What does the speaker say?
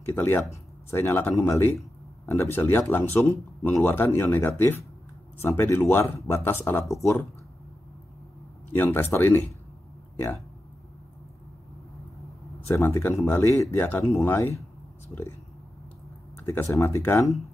Kita lihat, saya nyalakan kembali. Anda bisa lihat langsung mengeluarkan ion negatif sampai di luar batas alat ukur ion tester ini. Ya. Saya matikan kembali, dia akan mulai seperti ini. Ketika saya matikan,